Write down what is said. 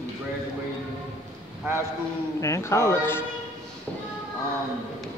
Graduating high school and college.